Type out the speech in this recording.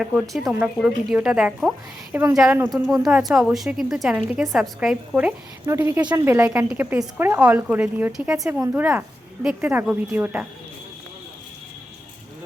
করছি, তোমরা পুরো ভিডিওটা দেখো এবং যারা নতুন বন্ধু আছো অবশ্যই কিন্তু চ্যানেলটিকে সাবস্ক্রাইব করে নোটিফিকেশান বেল আইকনটিকে প্রেস করে অল করে দিও, ঠিক আছে বন্ধুরা? দেখতে থাকো ভিডিওটা।